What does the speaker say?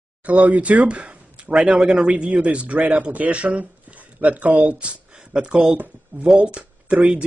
Hello YouTube. Right now we're going to review this great application that called Vault3D.